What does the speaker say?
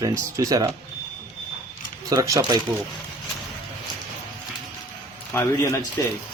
Friends, చూసారా సురక్ష pipe. మా video నచ్చితే.